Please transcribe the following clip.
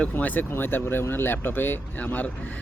ঘুমাইছে, ঘুমাই তারপরে ওনার ল্যাপটপে আমার।